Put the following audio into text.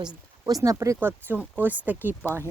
Ось, наприклад, ось такий пагін.